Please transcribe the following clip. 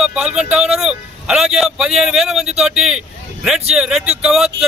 పాల్గొంటా ఉన్నారు. అలాగే 15,000 మందితోటి రెడ్ కవాతు.